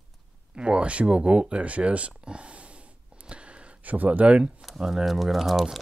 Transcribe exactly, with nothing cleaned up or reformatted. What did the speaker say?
Oh, she will go. There she is. Shove that down, and then we're gonna have